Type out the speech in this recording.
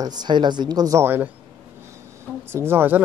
Hay là dính con giòi này, dính giòi rất là.